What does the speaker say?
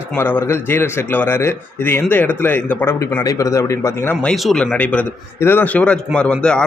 குமார் அவர்கள் Jailer settle வராரு. இது எந்த இடத்துல இந்த படப்பிடிப்பு நடைபெறுது அப்படின்னு பார்த்தீங்கன்னா மைசூரில் நடைபெறுது. இதை தான் சிவராஜ்குமார் வந்து